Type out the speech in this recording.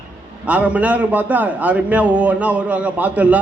அரை மணி நேரம் பார்த்தா அருமையாக ஒவ்வொன்றா வருவாங்க, பார்த்துடலாம்.